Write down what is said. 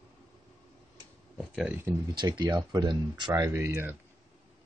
Okay, you can take the output and drive a